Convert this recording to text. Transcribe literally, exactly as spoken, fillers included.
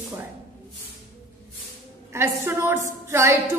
Square. Astronauts try to